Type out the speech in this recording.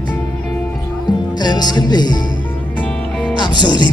Clear as can be. I'm so deep.